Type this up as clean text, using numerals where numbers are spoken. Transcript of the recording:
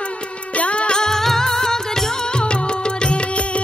જાગજો રે.